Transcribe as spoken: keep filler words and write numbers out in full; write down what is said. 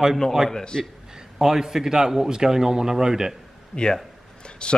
I, Not like this. It, I figured out what was going on when I rode it. Yeah. So.